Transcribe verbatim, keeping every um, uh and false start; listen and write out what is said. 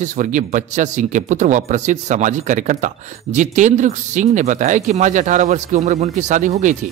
स्वर्गीय बच्चा सिंह के पुत्र व प्रसिद्ध सामाजिक कार्यकर्ता जितेंद्र सिंह ने बताया कि महज अठारह वर्ष की उम्र में उनकी शादी हो गई थी।